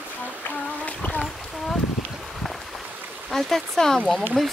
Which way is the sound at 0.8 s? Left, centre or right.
Left.